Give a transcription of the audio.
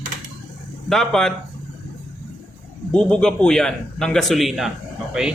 Dapat bubuga po yan ng gasolina. Okay?